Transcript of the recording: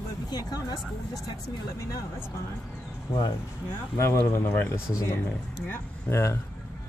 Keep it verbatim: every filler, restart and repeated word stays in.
But if you can't come, that's cool. Just text me and let me know. That's fine. Right. Yeah. That would have been the right decision yeah. to make. Yeah. Yeah.